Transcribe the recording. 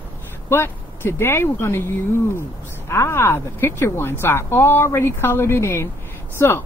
But today we're going to use the picture one. So I already colored it in. So